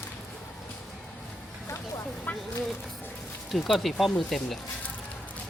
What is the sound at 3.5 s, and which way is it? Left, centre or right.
Speech, centre.